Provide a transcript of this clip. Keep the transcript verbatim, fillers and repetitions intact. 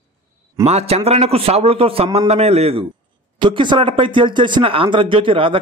మా చంద్రన్నకు సావులతో సంబంధమే లేదు. తొక్కిసలాటపై తేల్చేసిన ఆంధ్రజ్యోతి రాధా.